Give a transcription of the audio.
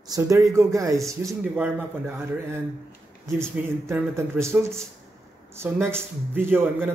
So there you go guys, using the WireMap on the other end gives me intermittent results. So next video, I'm gonna